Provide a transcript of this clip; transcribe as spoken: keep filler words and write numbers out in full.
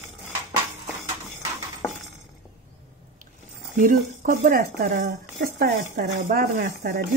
మీరు కొబ్బరి వేస్తారా, పిస్తా వేస్తారా, బాదం వేస్తారా?